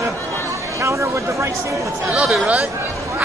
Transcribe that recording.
Counter with the right single attack. You love it, right?